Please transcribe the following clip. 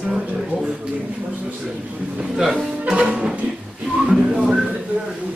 Так.